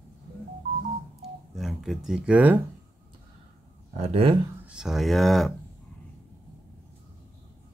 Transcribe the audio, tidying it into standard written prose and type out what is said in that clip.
Yang ketiga, ada sayap.